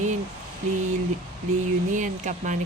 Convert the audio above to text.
รียูเนียนกลับมาใน